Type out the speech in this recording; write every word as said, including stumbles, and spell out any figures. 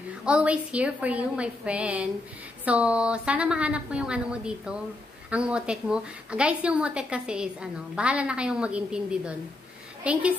Always here for you, my friend. So, sana mahanap mo yung ano mo dito, ang motek mo. Guys, yung motek kasi is ano, bahala na kayong mag-intindi doon. Thank you.